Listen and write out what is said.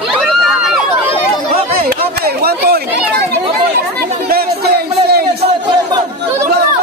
Okay, 1 point. Next, change, change. Go.